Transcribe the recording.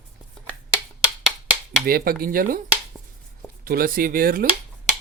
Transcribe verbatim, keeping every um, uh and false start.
వేప గింజలు, తులసి వేర్లు.